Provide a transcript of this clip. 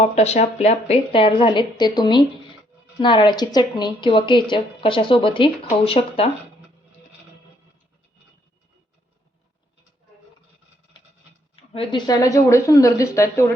Soft असे आपले आप्पे तयार झालेत. ते तुम्ही नारळाची चटणी किंवा केचप कशासोबतही खाऊ शकता. हे दिसायला जेवढे सुंदर दिसत आहेत तेवढे.